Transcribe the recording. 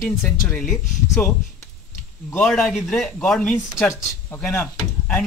ಸೆಂಚುರಿಲಿ. So god ಆಗಿದ್ರೆ, god means church, ಓಕೆನಾ? And